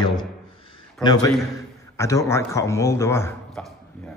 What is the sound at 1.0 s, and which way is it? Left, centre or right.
Speech, centre.